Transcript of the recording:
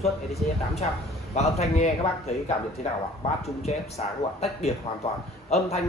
Suất EDC 800. Và âm thanh nghe các bác thấy cảm nhận thế nào ạ? Bát trung chép sáng ạ, tách biệt hoàn toàn. Âm thanh.